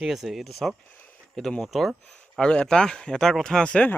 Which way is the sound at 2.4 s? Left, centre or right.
Centre.